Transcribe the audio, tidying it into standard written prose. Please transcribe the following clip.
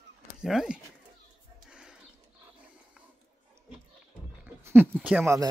You all right? Come on then.